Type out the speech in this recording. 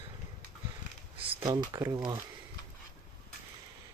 Стан крила.